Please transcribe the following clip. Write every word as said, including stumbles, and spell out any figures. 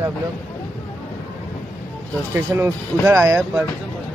आप लोग। तो स्टेशन उधर आया है पर।